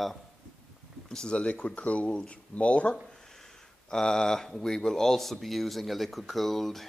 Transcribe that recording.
This is a liquid cooled motor. We will also be using a liquid cooled